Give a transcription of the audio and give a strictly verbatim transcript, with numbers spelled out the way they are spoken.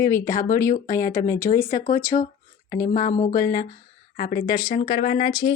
એવી ધાબળિયું અહીંયા તમે જોઈ શકો છો અને મા મોગલના આપણે દર્શન કરવાના છે.